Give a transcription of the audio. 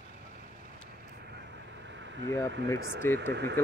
ये आप mid state technical.